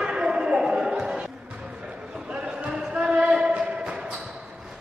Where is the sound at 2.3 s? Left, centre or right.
Right.